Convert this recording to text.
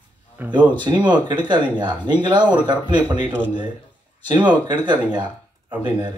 யோ, சினிமாவை கெடுக்காதீங்க, நீங்களா ஒரு கற்பனை பண்ணிட்டு வந்து சினிமாவை கெடுக்காதீங்க அப்படின்னாரு.